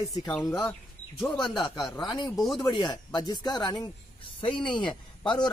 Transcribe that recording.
सिखाऊंगा जो बंदा का रनिंग बहुत बढ़िया है, जिसका रनिंग सही नहीं है पर वो।